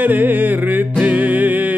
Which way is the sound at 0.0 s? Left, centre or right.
Right.